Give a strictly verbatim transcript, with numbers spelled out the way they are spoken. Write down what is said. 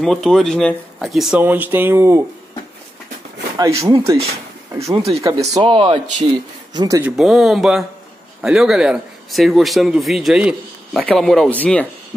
Motores, né? Aqui são onde tem o as juntas, as juntas de cabeçote, junta de bomba. Valeu, galera? Vocês gostando do vídeo aí, dá aquela moralzinha.